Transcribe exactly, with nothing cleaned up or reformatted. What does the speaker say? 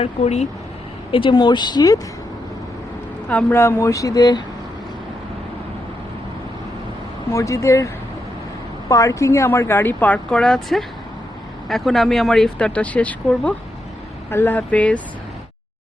করি। এই যে মসজিদ, আমরা মসজিদে মসজিদের পার্কিংয়ে আমার গাড়ি পার্ক করা আছে। এখন আমি আমার ইফতারটা শেষ করব। আল্লাহ হাফেজ।